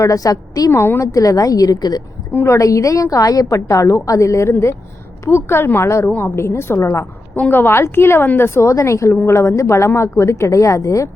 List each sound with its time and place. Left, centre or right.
0.0 s a woman's voice: left
0.7 s a woman's voice: left
1.0 s a woman's voice: left
2.3 s a woman's voice: left
2.6 s a woman's voice: left
6.1 s a woman's voice: left
6.3 s a woman's voice: left
7.5 s a woman's voice: left